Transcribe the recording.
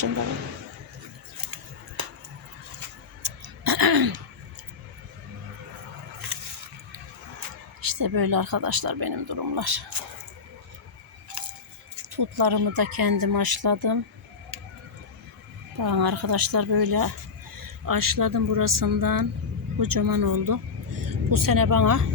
İşte böyle arkadaşlar benim durumlar. Tutlarımı da kendim aşladım. Bakın arkadaşlar böyle aşladım burasından. Kocaman oldu. Bu sene bana.